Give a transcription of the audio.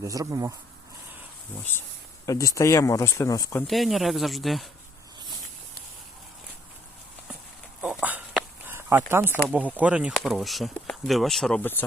Зробимо. Ось. Дістаємо рослину з контейнера, як завжди. О. А там, слава Богу, корені хороші. Диво, що робиться.